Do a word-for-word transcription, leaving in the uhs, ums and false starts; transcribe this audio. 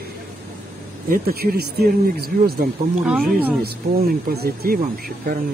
Это через тернии к звездам, по морю А. жизни, с полным позитивом, шикарный.